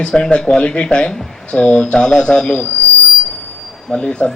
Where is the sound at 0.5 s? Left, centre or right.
Left.